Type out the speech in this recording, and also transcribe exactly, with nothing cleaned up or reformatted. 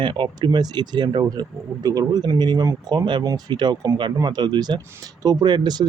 Optimise ইথেরিয়ামটা withdraw করবো। এখানে minimum কম এবং ফিটাও কম কাটবে, মাত্র দুই সেন্ট। তো উপরে অ্যাড্রেসটা।